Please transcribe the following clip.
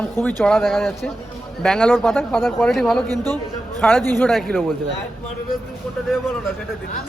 খুবই চড়া দেখা যাচ্ছে। ব্যাঙ্গালোর পাতার কোয়ালিটি ভালো, কিন্তু 350 টাকা কিলো বলছে।